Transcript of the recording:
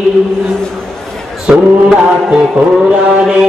সুন্নাত কোরআনে।